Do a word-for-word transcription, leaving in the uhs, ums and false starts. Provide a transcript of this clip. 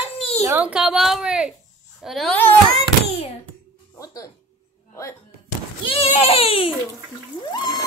Don't come over. No, no. Money. What the? What? Yay!